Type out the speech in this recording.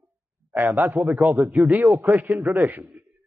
And that's what we call the Judeo-Christian tradition.